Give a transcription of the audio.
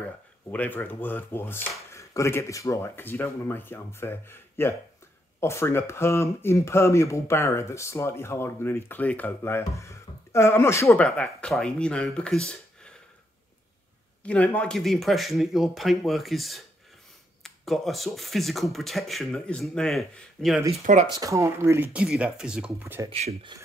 Or whatever the word was. Got to get this right because you don't want to make it unfair. Yeah, offering a impermeable barrier that's slightly harder than any Clearcoat layer. I'm not sure about that claim, you know, because, you know, it might give the impression that your paintwork is got a sort of physical protection that isn't there. And, you know, these products can't really give you that physical protection.